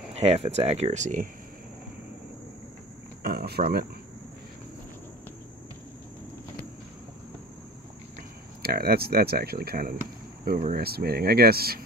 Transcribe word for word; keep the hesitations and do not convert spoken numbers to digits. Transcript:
Half its accuracy uh, from it. All right, that's that's actually kind of overestimating. I guess.